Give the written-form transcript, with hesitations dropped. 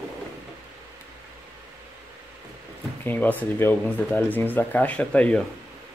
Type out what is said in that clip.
Quem gosta de ver alguns detalhezinhos da caixa, tá aí, ó.